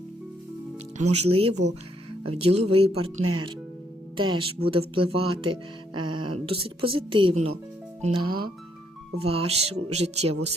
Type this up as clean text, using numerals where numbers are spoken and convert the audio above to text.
Можливо, діловий партнер теж буде впливати досить позитивно на вашу життєву.